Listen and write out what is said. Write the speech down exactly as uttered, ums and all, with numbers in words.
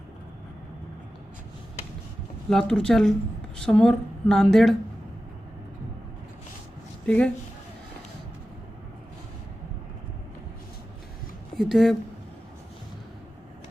लातूरच्या समोर नांदेड, ठीक आहे. इथे.